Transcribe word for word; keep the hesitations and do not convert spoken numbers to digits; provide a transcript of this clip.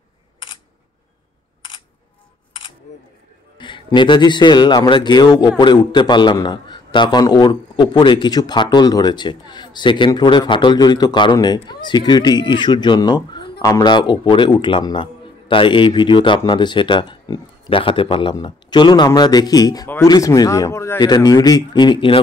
Netaji sell আমরা গিয়েও ওপরে উঠতে পারলাম না, তখন ওর ওপরে কিছু ফাটল ধরেছে। সেকেন্ড ফ্লোরে ফাটল জড়িত কারণে সিকিউরিটি ইস্যুর জন্য আমরা ওপরে উঠলাম না, তাই এই ভিডিওতে আপনাদের সেটা দেখাতে পারলাম না। চলুন আমরা দেখি পুলিশ মিউজিয়াম, যেটা নিউলি।